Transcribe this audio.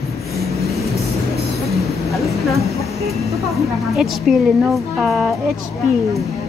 Alles klar. Okay, super. HP Lenovo, HP.